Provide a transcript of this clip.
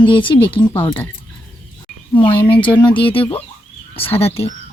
দিয়েছি baking powder. ময়ামের জন্য দিয়ে দেব সাদা তেল।